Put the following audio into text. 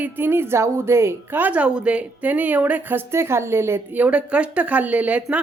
रीतीने जाऊ दे. का जाऊ दे? त्याने एवढे खस्ते खाल्लेले आहेत, एवढे कष्ट खाल्लेले आहेत ना.